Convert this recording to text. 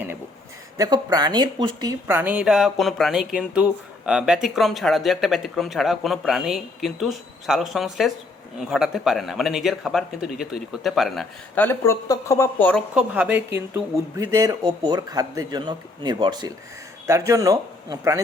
নেব। দেখো, প্রাণীর পুষ্টি, প্রাণীরা কোনো প্রাণী কিন্তু ব্যতিক্রম ছাড়া, দু একটা ব্যতিক্রম ছাড়া কোনো প্রাণী কিন্তু সালোকসংশ্লেষ ঘটাতে পারে না, মানে নিজের খাবার কিন্তু নিজে তৈরি করতে পারে না। তাহলে প্রত্যক্ষ বা পরোক্ষভাবে কিন্তু উদ্ভিদের ওপর খাদ্যের জন্য নির্ভরশীল। তার জন্য প্রাণী।